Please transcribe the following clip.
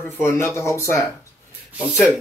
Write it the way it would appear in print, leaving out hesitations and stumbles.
For another whole size. I'm telling you.